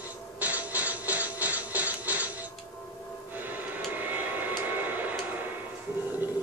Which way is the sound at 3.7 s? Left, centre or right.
Right.